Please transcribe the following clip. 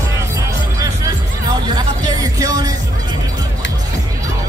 You know, you're out there, you're killing it.